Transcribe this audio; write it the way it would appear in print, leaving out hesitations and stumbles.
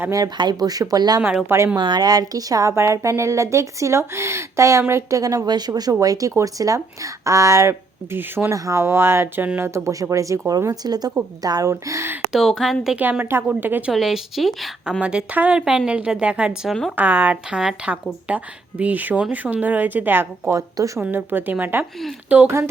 আমি আর ভাই বসে পড়লাম, আর ওপারে মারা আর কি সাহাপাড়ার প্যান্ডেলটা দেখছিল, তাই আমরা একটু এখানে বসে বসে ওয়েটই করছিলাম। আর ভীষণ হাওয়ার জন্য তো বসে পড়েছি, গরম হচ্ছিলো তো খুব দারুণ। তো ওখান থেকে আমরা ঠাকুর দেখে চলে এসেছি আমাদের থানার প্যান্ডেলটা দেখার জন্য। আর থানার ঠাকুরটা ভীষণ সুন্দর হয়েছে, দেখো কত সুন্দর প্রতিমাটা। তো ওখান।